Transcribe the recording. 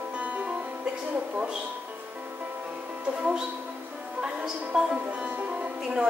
Δεν ξέρω πώς. Το φως αλλάζει πάντα την ώρα.